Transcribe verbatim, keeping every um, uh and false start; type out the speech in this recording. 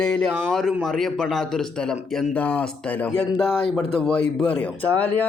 ആരും അറിയപ്പെടാത്തൊരു സ്ഥലം. എന്താ സ്ഥലം, എന്താ ഇവിടുത്തെ വൈബ് അറിയോ? ചാലിയാർ.